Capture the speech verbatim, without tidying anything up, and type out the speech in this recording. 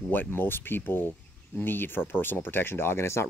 what most people need for a personal protection dog, and it's not.